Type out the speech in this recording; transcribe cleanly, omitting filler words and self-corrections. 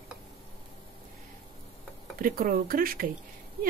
Прикрою крышкой и